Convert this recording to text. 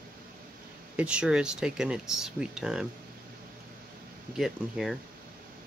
It sure is taking its sweet time getting here.